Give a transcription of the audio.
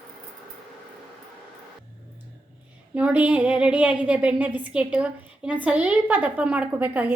ನೋಡಿ, ರೆಡಿಯಾಗಿದೆ ಬೆಣ್ಣೆ ಬಿಸ್ಕೆಟು. ಇನ್ನೊಂದು ಸ್ವಲ್ಪ ದಪ್ಪ ಮಾಡ್ಕೋಬೇಕಾಗಿದೆ.